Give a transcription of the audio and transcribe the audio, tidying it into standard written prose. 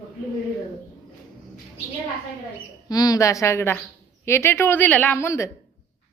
ದಾಸಾಳ ಗಿಡ ಏಟೇಟು ಉಳ್ದಿಲ್ಲಲ್ಲ ಮುಂದೆ.